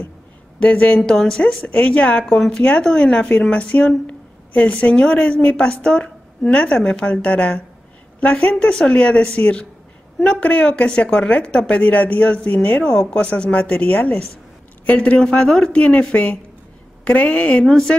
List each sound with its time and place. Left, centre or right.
0.6 s a woman's voice: left
1.0 s a woman's voice: centre
1.6 s a woman's voice: left
2.2 s a woman's voice: centre
13.2 s a woman's voice: left
15.2 s a woman's voice: centre
17.6 s a woman's voice: centre